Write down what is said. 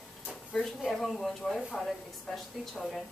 Virtually everyone will enjoy our product, especially children.